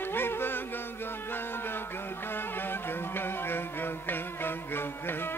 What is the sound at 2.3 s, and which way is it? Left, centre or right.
Music, left.